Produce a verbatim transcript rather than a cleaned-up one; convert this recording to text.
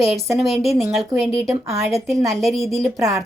Person വേണ്ടി നിങ്ങൾക്ക് വേണ്ടിയിട്ടും ആഴത്തിൽ നല്ല രീതിയിൽ പ്രാർത്ഥ.